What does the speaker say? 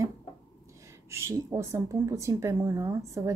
Și o să-mi pun puțin pe mână să vedem.